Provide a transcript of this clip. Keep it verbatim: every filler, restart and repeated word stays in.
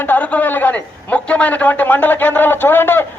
అరకువేలు కానీ ముఖ్యమైనటువంటి మండల కేంద్రాల్లో చూడండి.